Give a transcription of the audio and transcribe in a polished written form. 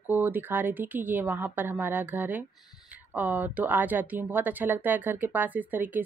को दिखा रही थी कि ये वहाँ पर हमारा घर है और तो आ जाती हूँ, बहुत अच्छा लगता है घर के पास इस तरीके।